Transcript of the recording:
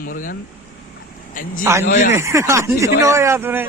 முருகன். அஞ்சு நோயா துணை.